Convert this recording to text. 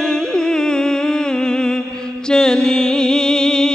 चली।